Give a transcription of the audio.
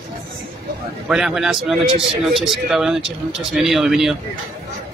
Buenas, buenas, buenas noches, buenas noches, ¿qué tal? Buenas noches, buenas noches, bienvenido, bienvenido.